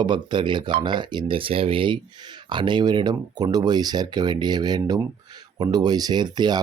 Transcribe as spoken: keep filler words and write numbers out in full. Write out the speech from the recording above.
பக்தர்களுக்கான இந்த சேவையை அனைவரிடம் கொண்டு போய் சேர்க்க வேண்டிய வேண்டும். கொண்டு போய் சேர்த்தே.